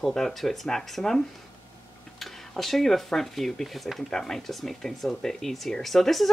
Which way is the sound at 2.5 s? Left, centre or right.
Centre.